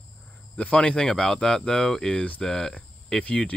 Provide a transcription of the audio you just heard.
The funny thing about that, though, is that if you do